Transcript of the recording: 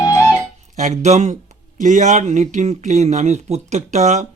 একদম clear, neat and clean. আমি প্রত্যেকটা।